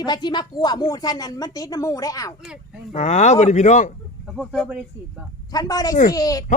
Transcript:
ไปที่มากลัวหมู่ฉันนั่นมันติดน้ำหมู่ได้อ้าว อ้าวบ่ได้พี่น้อง แล้วพวกเธอบ่ได้ฉีดบ่ ฉันบ่ได้ฉีด